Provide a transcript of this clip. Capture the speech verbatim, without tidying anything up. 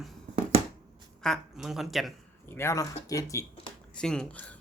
พระเมืองขอนแก่นอีกแล้วเนาะเกจิ ซึ่ง